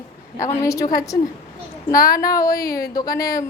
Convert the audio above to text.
এখন মিষ্টু খাচ্ছে না। না না, ওই দোকানে।